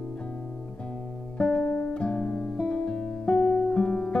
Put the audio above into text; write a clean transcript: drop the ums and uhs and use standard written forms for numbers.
(no speech)